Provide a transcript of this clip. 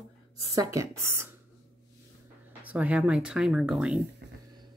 seconds. So I have my timer going.